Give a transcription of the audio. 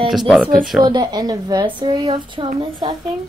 Just by the picture. This was for the anniversary of Thomas, I think.